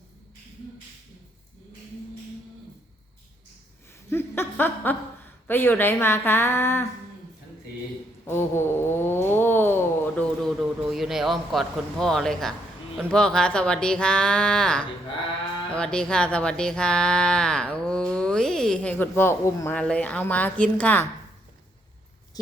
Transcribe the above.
ไปอยู่ไหนมาคะ ชั้นสี่ โอ้โห ดูดูดูดูอยู่ในอ้อมกอดคุณพ่อเลยค่ะ คุณพ่อคะสวัสดีค่ะ สวัสดีครับ สวัสดีค่ะ สวัสดีค่ะโอ้ยให้คุณพ่ออุ้มมาเลย เอามากินค่ะ